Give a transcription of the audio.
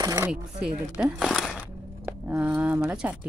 ഇത് മിക്സ് ചെയ്തിട്ട് നമ്മളെ ചട്ടി.